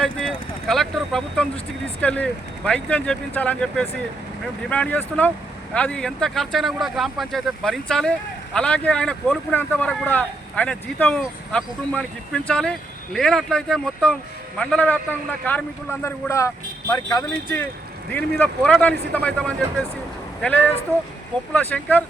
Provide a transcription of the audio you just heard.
Collector ప్రభుత్వం దృష్టికి తీసుకెళ్లి వైద్యం చేపించాలని చెప్పేసి మేము డిమాండ్ చేస్తున్నాం. అది ఎంత ఖర్చైనా కూడా గ్రామ పంచాయతీ భరించాలి. అలాగే ఆయన కోలుకునేంత వరకు కూడా ఆయన జీతం ఆ కుటుంబానికి ఇప్పించాలి. లేనట్లయితే మొత్తం మండల వ్యాప్తంగా ఉన్న కార్మికులందరూ కూడా మరి కదిలించి దీని మీద పోరాటానికి సిద్ధమవుతామని చెప్పేసి తెలియజేస్తూ కొప్పుల శంకర్.